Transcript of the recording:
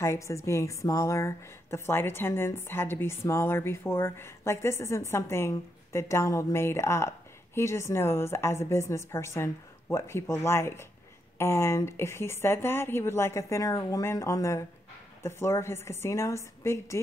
Types as being smaller. The flight attendants had to be smaller before. Like, this isn't something that Donald made up. He just knows as a business person what people like. And if he said that he would like a thinner woman on the floor of his casinos, big deal.